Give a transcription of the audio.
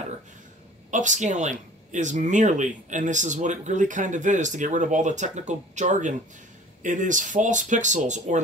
Upscaling is merely, and this is what it really kind of is, to get rid of all the technical jargon, it is false pixels or